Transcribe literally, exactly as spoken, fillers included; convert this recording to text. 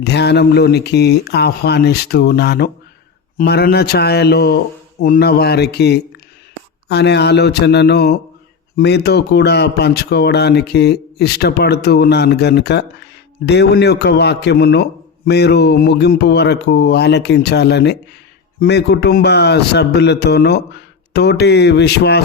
ధ్యానంలోనికి ఆహ్వానిస్తూ ఉన్నాను. మరణ ఛాయలో ఉన్నవారికి అనే ఆలోచనను మీతో కూడా పంచుకోవడానికి ఇష్టపడుతూ ఉన్నాను గనుక దేవుని యొక్క వాక్యమును మీరు ముగింపు వరకు ఆలకించాలని, మీ కుటుంబ సభ్యులతోనూ తోటి విశ్వాస.